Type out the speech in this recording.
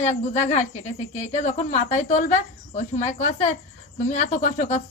এক বোঝা ঘাস কেটেছে, কেটে যখন মাথায় তুলবে ওই সময় কছে তুমি এত কষ্ট করছো।